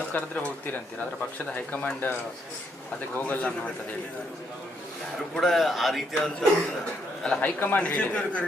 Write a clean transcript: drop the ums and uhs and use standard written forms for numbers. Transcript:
ಕರೆದ್ರೆ ಹೋಗ್ತೀರಂತೀರ, ಆದ್ರೆ ಪಕ್ಷದ ಹೈಕಮಾಂಡ್ ಅದಕ್ಕೆ ಹೋಗಲ್ಲ ಅನ್ನುವಂಥದ್ದು ಹೇಳಿದ್ರು. ಯಾರು ಕೂಡ ಆ ರೀತಿಯಾದಂಥ ಅಲ್ಲ, ಹೈಕಮಾಂಡ್ ಹೇಳಿದೆ.